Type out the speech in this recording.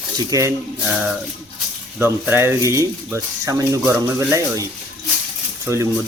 Chicken দম প্রায় অই গিয়ে, বাস সামান্য গরম অইবাল্লাই ওই থলির মধ্যে।